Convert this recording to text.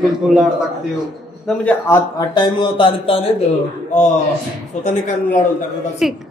उल्लाड़ ताकते हो। ना म्हणजे आ टाइम ताने ताने स्वतःने कान उल्लाड़ो ताकते।